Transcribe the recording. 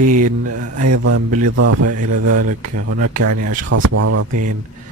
أيضا بالإضافة إلى ذلك هناك يعني أشخاص معرضين.